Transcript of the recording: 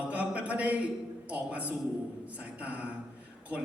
ก็ไม่ค่อยได้ออกมาสู่สายตาคน